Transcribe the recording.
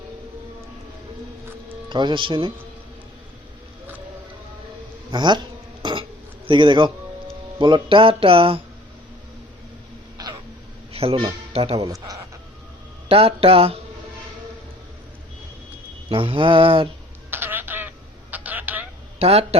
খাওয়া শেষ হয়নি? আহার, এদিকে দেখো, বলো টাটা। হ্যালো না, টাটা বলো, টাটা। নাহার, টাটা।